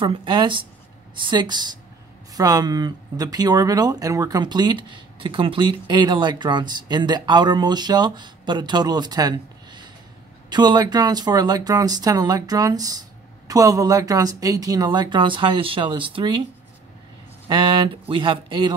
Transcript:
From S, 6 from the p orbital, and we're complete to complete 8 electrons in the outermost shell, but a total of 10. 2 electrons, 4 electrons, 10 electrons, 12 electrons, 18 electrons, highest shell is 3. And we have 8